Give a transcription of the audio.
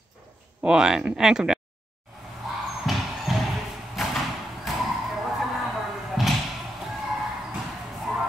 1, and come down.